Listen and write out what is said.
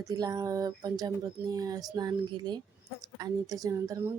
तिला पंचामृतने स्नान केले आणि त्याच्यानंतर मग.